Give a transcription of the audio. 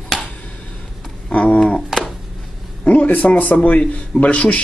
Ну и само собой, большущий.